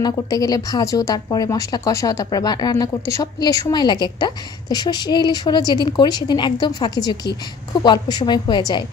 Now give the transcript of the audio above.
করতে গেলে ভাজো, তারপরে মশলা কষাও, তারপরে রান্না করতে সব মিলে সময় লাগে একটা। তো সর্ষে ইলিশ হলো যেদিন করি সেদিন একদম ফাঁকি ঝুঁকি, খুব অল্প সময় হয়ে যায়।